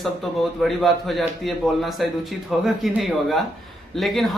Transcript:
सब तो बहुत बड़ी बात हो जाती है, बोलना शायद उचित होगा कि नहीं होगा, लेकिन।